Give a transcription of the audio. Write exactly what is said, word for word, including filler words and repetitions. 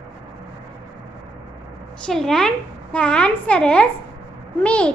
Children, the answer is meat.